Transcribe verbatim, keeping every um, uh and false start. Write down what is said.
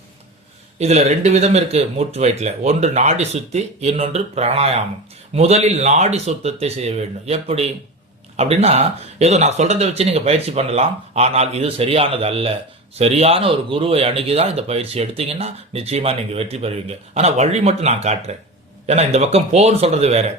இதில் ரெண்டு விதம் இருக்கு மூச்சு பயிற்சியில். ஒன்று நாடி சுத்தி, இன்னொன்று பிராணாயாமம். முதலில் நாடி சுத்தத்தை செய்ய வேண்டும். எப்படி அப்படின்னா, ஏதோ நான் சொல்றதை வச்சு நீங்கள் பயிற்சி பண்ணலாம், ஆனால் இது சரியானது அல்ல. சரியான ஒரு குருவை அணுகி தான் இந்த பயிற்சி எடுத்தீங்கன்னா நிச்சயமாக நீங்கள் வெற்றி பெறுவீங்க. ஆனால் வழி மட்டும் நான் காட்டுறேன். ஏன்னா இந்த பக்கம் போன்னு சொல்றது வேற.